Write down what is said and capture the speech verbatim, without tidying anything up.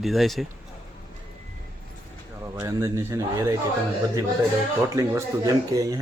જાય છે. ચાલો ભાઈ, અંદરની છે ને વેરાયટી તમને બધી બતાવી દઉં. ટોટલિંગ વસ્તુ, જેમ કે અહીંયા.